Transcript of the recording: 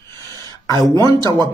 I want our